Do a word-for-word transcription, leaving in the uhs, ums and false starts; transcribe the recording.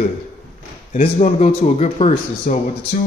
And this is gonna go to a good person. So with the two